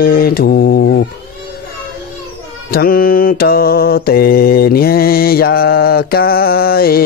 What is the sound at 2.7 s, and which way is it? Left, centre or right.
Mantra, left.